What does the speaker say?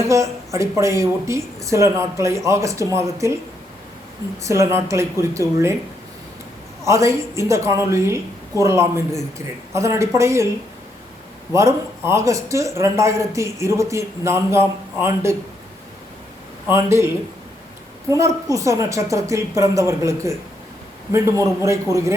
கிரக அடிப்படையை ஒட்டி சில நாட்களை ஆகஸ்ட் மாதத்தில் சில நாட்களை குறித்து உள்ளேன். அதை இந்த காணொலியில் கூறலாம் என்று இருக்கிறேன். அதன் அடிப்படையில் வரும் ஆகஸ்ட் 2024ஆம் ஆண்டில் புனர்பூச நட்சத்திரத்தில் பிறந்தவர்களுக்கு மீண்டும் ஒரு முறை கூறுகிறேன்.